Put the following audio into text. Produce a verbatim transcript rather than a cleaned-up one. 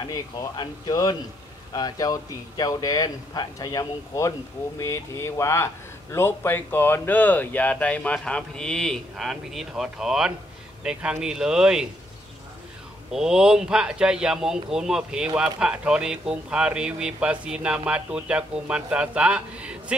นี่ขออัญเชิญ เจ้าตีเจ้าแดนพระชัยมงคลภูมิเทวาลบไปก่อนเด้ออย่าได้มาถามพิธีหานพิธีถอดถอนในครั้งนี้เลย โอมพระชัยมงคลมเพวาพระธรณีกุงภารีวิปัสสีนามาตุจักุมันตาสะ